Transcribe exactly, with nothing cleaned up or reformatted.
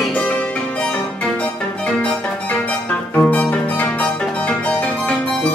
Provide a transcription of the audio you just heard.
(no speech)